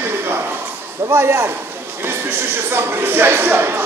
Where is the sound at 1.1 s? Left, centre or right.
Right.